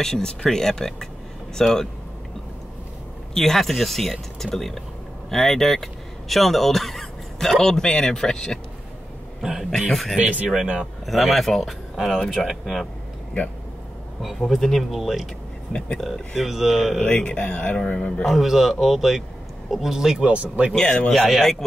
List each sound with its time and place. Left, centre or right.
0.0 s speech: centre
3.3 s speech: centre
9.4 s speech: centre
9.7 s speech: centre
10.1 s speech: right
11.1 s speech: centre
12.4 s speech: centre
14.5 s speech: centre
17.0 s speech: left
18.2 s speech: centre
20.2 s speech: right
20.7 s speech: left